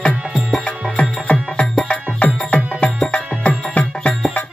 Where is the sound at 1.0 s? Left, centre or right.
Left.